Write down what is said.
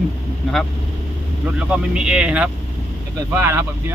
นะครับ รถแล้วก็ไม่มีเอนะครับจะเกิดฝ้านะครับแบบนี้